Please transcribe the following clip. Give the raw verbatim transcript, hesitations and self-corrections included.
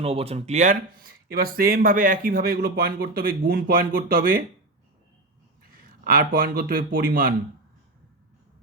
ও বচন। ক্লিয়ার? এবার সেমভাবে একইভাবে এগুলো পয়েন্ট করতে হবে, গুণ পয়েন্ট করতে হবে আর পয়েন্ট করতে হবে পরিমাণ।